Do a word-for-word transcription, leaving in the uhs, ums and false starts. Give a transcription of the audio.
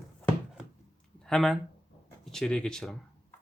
Hemen içeriye geçelim.